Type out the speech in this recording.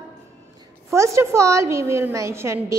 First of all, we will mention